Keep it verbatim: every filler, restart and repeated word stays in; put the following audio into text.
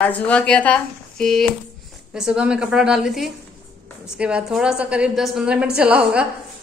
आज हुआ क्या था कि मैं सुबह में कपड़ा डाली थी, उसके बाद थोड़ा सा करीब दस पंद्रह मिनट चला होगा।